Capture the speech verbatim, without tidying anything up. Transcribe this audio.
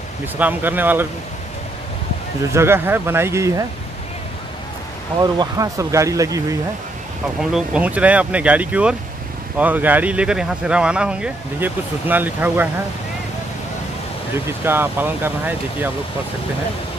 विश्राम करने वाला जो जगह है बनाई गई है और वहाँ सब गाड़ी लगी हुई है। अब हम लोग पहुँच रहे हैं अपने गाड़ी की ओर और गाड़ी लेकर यहाँ से रवाना होंगे। देखिए कुछ सूचना लिखा हुआ है जो कि इसका पालन करना है, देखिए आप लोग पढ़ सकते हैं।